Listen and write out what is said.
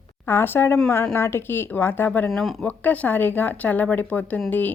ఆషాఢం నాటికి వాతావరణం ఒక్కసారిగా చల్లబడిపోతుంది.